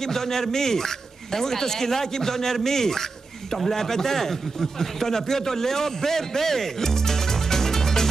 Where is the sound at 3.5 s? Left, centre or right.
Centre.